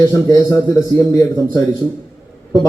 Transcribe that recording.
ശേഷം KSRTCയുടെ CMD ആയിട്ട് സംസാരിച്ചു. ഇപ്പോൾ.